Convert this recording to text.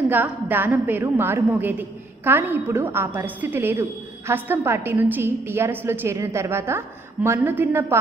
దానం పేరు మారుమోగేది. కానీ ఇప్పుడు ఆ పరిస్థితి లేదు. హస్తం పార్టీ నుంచి టీఆర్ఎస్లో చేరిన తర్వాత మన్ను తిన్న.